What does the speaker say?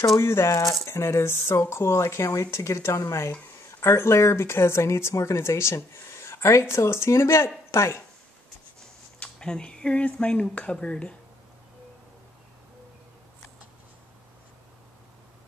Show you that, and it is so cool. I can't wait to get it down to my art lair because I need some organization. All right, so see you in a bit. Bye. And here is my new cupboard.